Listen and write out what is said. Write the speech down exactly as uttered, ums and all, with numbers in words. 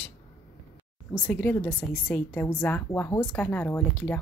O segredo dessa receita é usar o arroz carnaroli, aquele